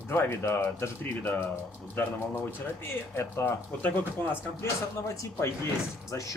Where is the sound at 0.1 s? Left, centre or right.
Left.